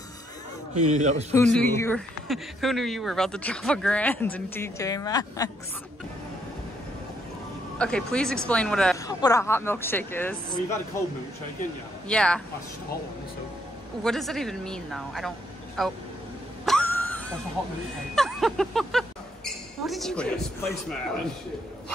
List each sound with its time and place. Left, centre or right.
0.9 s a man's voice: right
1.3 s speech: centre
7.8 s speech: centre
12.1 s speech: centre
14.0 s speech: centre
16.6 s a sound: centre
18.1 s speech: centre